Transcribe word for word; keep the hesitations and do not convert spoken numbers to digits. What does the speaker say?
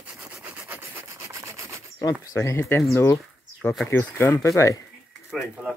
Pronto, pessoal, a gente terminou. Colocar aqui os canos, foi, pai? Foi,